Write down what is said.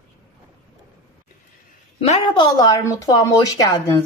Merhabalar, mutfağıma hoş geldiniz.